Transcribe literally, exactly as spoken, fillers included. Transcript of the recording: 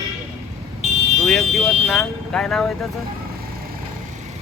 तू एक दिवस ना, काय नाव आहे त्याचं?